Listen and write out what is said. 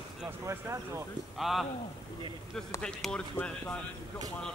Square stance or? Just a deep quarter square, so we've got one.